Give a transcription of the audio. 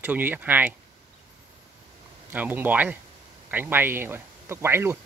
Châu Nhi F2 bung bói này, cánh bay tốc váy luôn.